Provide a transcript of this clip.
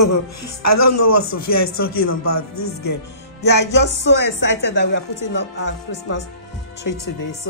I don't know what Sophia is talking about. This girl. They are just so excited that we are putting up our Christmas tree today. So.